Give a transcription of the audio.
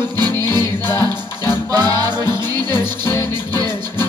Την είδα κι αν πάρω χίλιες ξενιτιές.